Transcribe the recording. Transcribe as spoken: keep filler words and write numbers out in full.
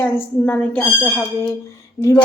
মানে ক্যান্সার হবে, লিভার।